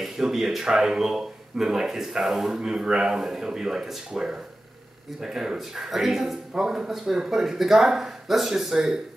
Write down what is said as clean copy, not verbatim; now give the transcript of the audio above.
He'll be a triangle, and then like his fat will move around, and he'll be like a square. That guy was crazy. I think that's probably the best way to put it. The guy, let's just say,